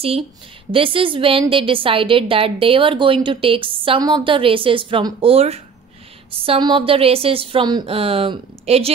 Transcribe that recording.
This is when they decided that they were going to take some of the races from Ur, some of the races from Egypt.